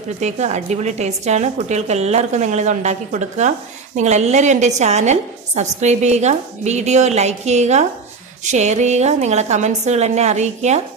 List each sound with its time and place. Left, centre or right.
0.2 s a woman's voice: right